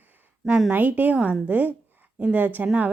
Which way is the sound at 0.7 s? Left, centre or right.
Right.